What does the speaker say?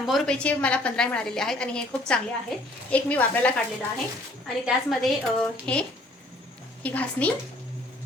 100 रुपयाचे मला 15 मिळालेले आहेत आणि हे खूप चांगले आहेत. एक मी वापरायला काढलेलं आहे आणि त्याचमध्ये ही घासणी.